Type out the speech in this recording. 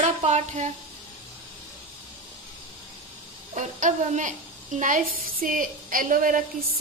Part है। और अब हमें नाइफ से एलोवेरा की।